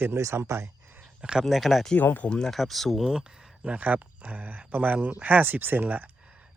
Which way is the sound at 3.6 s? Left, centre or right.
Right.